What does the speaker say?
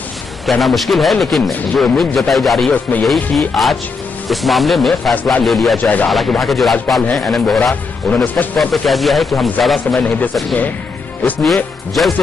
कहना मुश्किल है, लेकिन जो उम्मीद जताई जा रही है उसमें यही कि आज इस मामले में फैसला ले लिया जाएगा। हालांकि वहां के जो राज्यपाल हैं एनएन बोहरा, उन्होंने स्पष्ट तौर पर कह दिया है कि हम ज्यादा समय नहीं दे सकते हैं, इसलिए जल्द से।